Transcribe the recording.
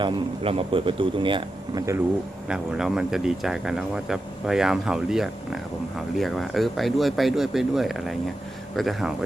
เรามาเปิดประตูตรงเนี้ยมันจะรู้นะครับผมแล้วมันจะดีใจกันแล้วว่าจะพยายามเห่าเรียกนะครับผมเห่าเรียกว่าเออไปด้วยไปด้วยไปด้วยอะไรเงี้ยก็จะเห่า